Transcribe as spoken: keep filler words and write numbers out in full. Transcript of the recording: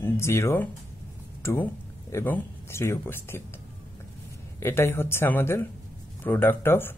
Zero, two এবং three উপস্থিত। এটাই হচ্ছে আমাদের প্রোডাক্ট অফ।